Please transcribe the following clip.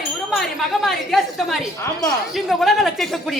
உருமாறி மகமாறி தேசத்தை மாறி ஆமா. இந்த உலக லட்சியக்கூடிய.